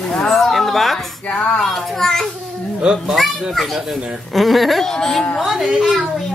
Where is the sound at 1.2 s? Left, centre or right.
Left.